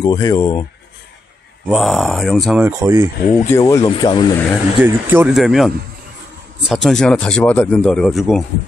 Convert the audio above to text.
거 해요. 와, 영상을 거의 5개월 넘게 안 올렸네. 이게 6개월이 되면 4,000시간을 다시 받아야 된다 그래가지고.